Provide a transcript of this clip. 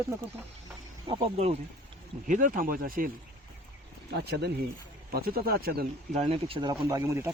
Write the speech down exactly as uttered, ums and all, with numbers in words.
प्रयत्न करतो, आपोआप गळ होते. मग हे जर थांबवायचं असेल, आच्छादन हे पाचोचाचं आच्छादन जाळण्यापेक्षा जर आपण बागेमध्ये टाक.